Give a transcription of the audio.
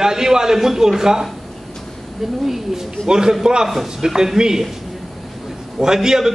ܕܠܝ ܗܘܐ ܠܗ ܡܘܕ ܐܘܪܚܐ؟ ܐܘܪܚܐ ܕprophets، ܒܝܬ ܢܒܝ̈ܐ. ܘܗܕܝܐ ܒܬ